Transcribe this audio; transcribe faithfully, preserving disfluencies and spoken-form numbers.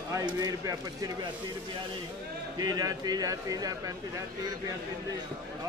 आई बीस रुपया, पच्चीस रुपया, तीस रुपया रे, तीस है, तीस है, तीस है, पैंतीस है, तीस रुपया, तीस।